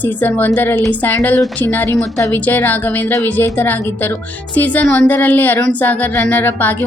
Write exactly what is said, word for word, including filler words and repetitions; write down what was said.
Season ಒಂದರಲ್ಲಿ Sandalwood ಚಿನ್ನಾರಿ ಮುತ್ತ Vijay Raghavendra ವಿಜೇತರಾಗಿದ್ದರು. Season ಒಂದರಲ್ಲಿ ಅರುಣ್ ಸಾಗರ್ ರನ್ನರ್ ಅಪ್ ಆಗಿ.